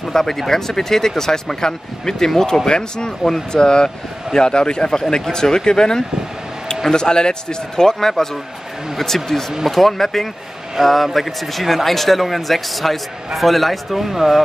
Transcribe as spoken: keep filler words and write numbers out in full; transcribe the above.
Man dabei die Bremse betätigt, das heißt, man kann mit dem Motor bremsen und äh, ja, dadurch einfach Energie zurückgewinnen. Und das allerletzte ist die Torque Map, also im Prinzip dieses Motorenmapping. Äh, da gibt es die verschiedenen Einstellungen, sechs heißt volle Leistung, äh,